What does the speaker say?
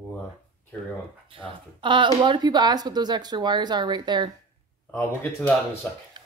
We'll carry on after. A lot of people ask what those extra wires are right there. We'll get to that in a sec.